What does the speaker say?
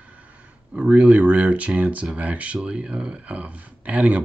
A really rare chance of actually of adding a